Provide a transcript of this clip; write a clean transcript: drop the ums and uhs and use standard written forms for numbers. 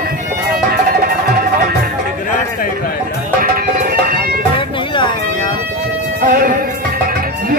और।